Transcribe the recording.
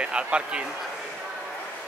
Al parking.